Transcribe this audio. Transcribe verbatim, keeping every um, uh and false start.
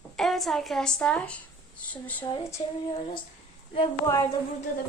Evet arkadaşlar, şunu şöyle çeviriyoruz. Ve bu arada burada da